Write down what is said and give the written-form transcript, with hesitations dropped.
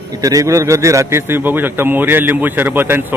इथे रेग्युलर गर्दी राहतेच. तुम्ही बघू शकता, मोरिया लिंबू सरबत आणि.